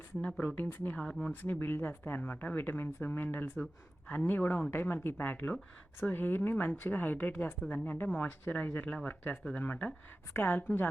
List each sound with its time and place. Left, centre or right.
0.2 s speech: left
0.9 s speech: centre
1.3 s speech: left
9.3 s speech: centre
9.6 s speech: left
10.3 s speech: left